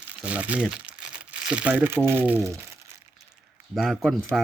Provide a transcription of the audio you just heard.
สำหรับมีด Spyderco Dragon